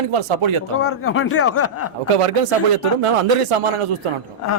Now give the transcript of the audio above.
వాళ్ళు సపోర్ట్ చేస్తాం. ఒక వర్గం అంటే ఒక వర్గం సపోర్ట్ చేస్తారు, మేము అందరినీ సమానంగా చూస్తాం అంటున్నాం.